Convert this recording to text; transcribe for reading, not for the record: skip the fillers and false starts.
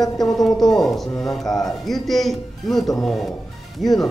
ってもともと、そのなんか、言うてムートも、言うの。